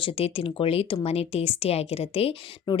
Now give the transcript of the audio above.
ಜೊತೆ ತಿನ್ಕೊಳ್ಳಿ, ತುಂಬಾ ಟೇಸ್ಟಿಯಾಗಿರುತ್ತೆ ನೋಡಿ.